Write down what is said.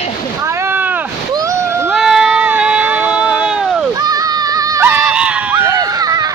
Ayo. Wow.